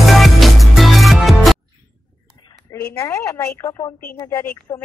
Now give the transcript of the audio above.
लेना है MI का फोन 3100 में।